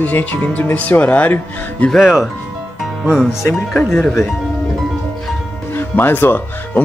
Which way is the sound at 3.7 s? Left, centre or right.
Centre.